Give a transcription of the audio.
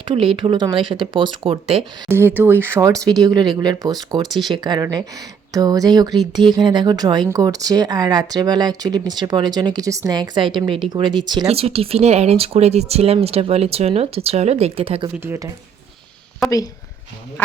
একটু লেট হলো তোমাদের সাথে পোস্ট করতে, যেহেতু ওই শর্টস ভিডিওগুলো রেগুলার পোস্ট করছি সে কারণে। তো যাই হোক, ঋদ্ধি এখানে দেখো ড্রয়িং করছে। আর রাত্রেবেলা অ্যাকচুয়ালি মিস্টার পলের জন্য কিছু snacks item ready করে দিচ্ছিলাম, কিছু টিফিনের অ্যারেঞ্জ করে দিচ্ছিলাম মিস্টার পলের জন্য। তো চলো দেখতে থাকো ভিডিওটা। হবে।